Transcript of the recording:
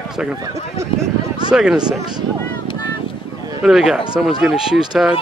Second and 5. Second and 6. What do we got? Someone's getting his shoes tied.